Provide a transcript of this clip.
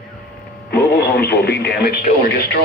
Mobile homes will be damaged or destroyed.